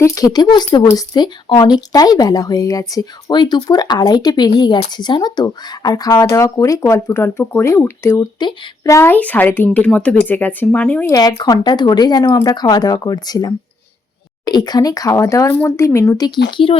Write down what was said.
খেতে বসতে বসতে অনেকটাই বেলা হয়ে গেছে, ওই দুপুর 2:30 পেরিয়ে গেছে জানো তো। আর খাওয়া দাওয়া করে গল্প টল্প করে উঠতে উঠতে প্রায় 3:30-এর মতো বেজে গেছে, মানে ওই 1 ঘন্টা ধরে যেন আমরা খাওয়া দাওয়া করছিলাম। এখানে খাওয়া দাওয়ার মধ্যে মেনুতে কি কি রয়েছে?